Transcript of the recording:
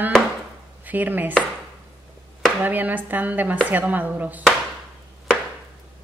Firmes. Todavía no están demasiado maduros.